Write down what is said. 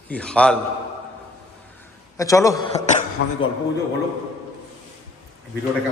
কি হাল। চলো, অনেক গল্প গুজব হলো। ভিডিওটা।